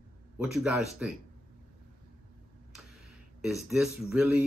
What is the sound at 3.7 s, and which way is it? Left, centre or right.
Speech, centre.